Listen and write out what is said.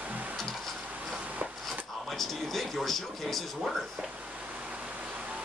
How much do you think your showcase is worth?